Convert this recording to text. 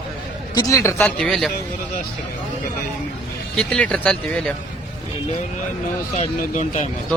किती लिटर चालते वेल्या? किती लिटर चालते वेल्या? 9, 9.5 दोन टाइम.